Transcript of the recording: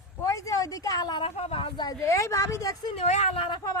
ওই যে ওইদিকে আলারাফা বাস যায় যে, এই ভাবি দেখছি নি ওই আলারাফা।